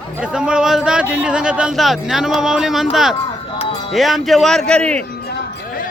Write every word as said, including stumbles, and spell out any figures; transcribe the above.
हे संबळ वाजवतात, दिंडी संघ चालतात, ज्ञानोबा माऊली म्हणतात. हे आमचे वारकरी.